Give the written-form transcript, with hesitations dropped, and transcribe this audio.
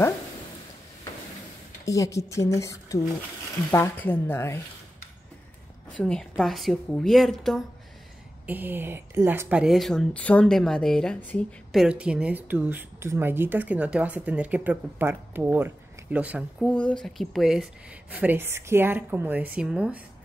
Y aquí tienes tu back lanai. Es un espacio cubierto. Las paredes son de madera, ¿sí? Pero tienes tus mallitas que no te vas a tener que preocupar por los zancudos. Aquí puedes fresquear, como decimos.